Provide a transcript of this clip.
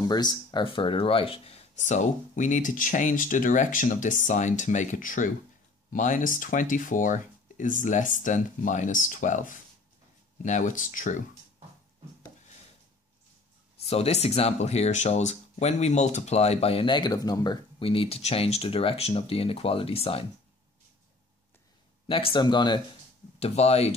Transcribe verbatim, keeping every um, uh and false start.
Numbers are further right. So we need to change the direction of this sign to make it true. Minus twenty-four is less than minus twelve. Now it's true. So this example here shows when we multiply by a negative number, we need to change the direction of the inequality sign. Next, I'm gonna divide.